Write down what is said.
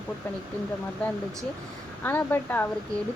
Support பண்ணிக்கிட்டுன்ற மாதிரி தான் இருந்துச்சு. ஆனால் பட் அவருக்கு.